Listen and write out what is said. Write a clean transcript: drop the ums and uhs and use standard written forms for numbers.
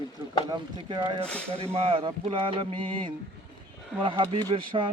পবিত্র কালাম থেকে আয়াত কারিমা, রব্বুল আলামিন তোমার হাবিবের শান।